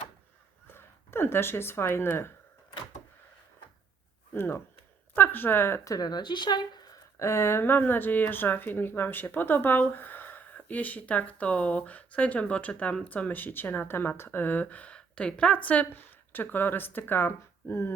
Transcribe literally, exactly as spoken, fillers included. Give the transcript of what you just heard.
Ten też jest fajny. No, także tyle na dzisiaj. Mam nadzieję, że filmik Wam się podobał. Jeśli tak, to z chęcią poczytam, co myślicie na temat tej pracy, czy kolorystyka.